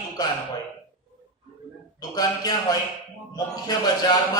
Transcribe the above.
દુકાન હોય. દુકાન ક્યાં હોય? મુખ્ય બજારમાં.